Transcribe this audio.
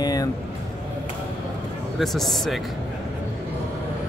And this is sick.